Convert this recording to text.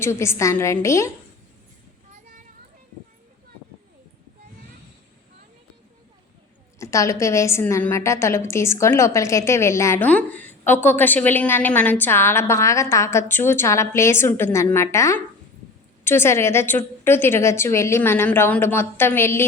చూపిస్తాను రండి. తలుపు వేసిందనమాట. తలుపు తీసుకొని లోపలికైతే వెళ్ళాను. ఒక్కొక్క శివలింగాన్ని మనం చాలా బాగా తాకచ్చు, చాలా ప్లేస్ ఉంటుందన్నమాట. చూసారు కదా, చుట్టూ తిరగచ్చు వెళ్ళి మనం రౌండ్ మొత్తం వెళ్ళి.